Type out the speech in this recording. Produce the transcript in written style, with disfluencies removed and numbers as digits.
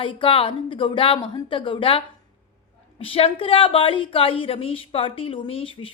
ನಾಯಕ ಆನಂದಗೌಡ, ಮಹಂತಗೌಡ, ಶಂಕರ ಬಾಳಿಕಾಯಿ, ರಮೇಶ್ ಪಾಟೀಲ್, ಉಮೇಶ್.